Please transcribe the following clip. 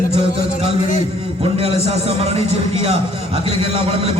Calvary പുണ്യാള ശാസ്ത്രം അണിയിച്ചൊരുക്കിയ അഖില കേരള വടംവലി.